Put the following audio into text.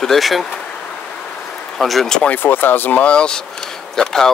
Expedition, 124,000 miles. Got power.